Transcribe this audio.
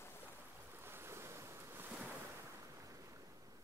(no speech)